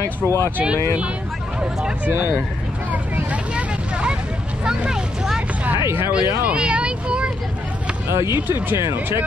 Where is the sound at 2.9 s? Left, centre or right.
Right.